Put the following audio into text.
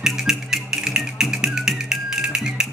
(no speech)